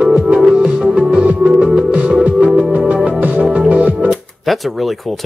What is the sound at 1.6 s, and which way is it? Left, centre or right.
Music, centre.